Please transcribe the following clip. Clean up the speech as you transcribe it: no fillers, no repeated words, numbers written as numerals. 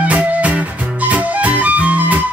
(no speech)